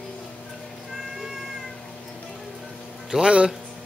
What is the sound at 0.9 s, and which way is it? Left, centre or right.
Cat, centre.